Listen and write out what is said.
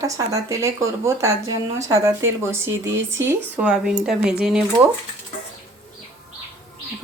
সাদা তেলে করব, তার জন্য সাদা তেল বসিয়ে দিয়েছি। সোয়াবিনটা ভেজে নেব।